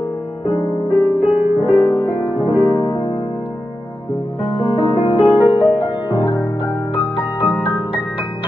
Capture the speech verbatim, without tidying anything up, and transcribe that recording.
(no speech)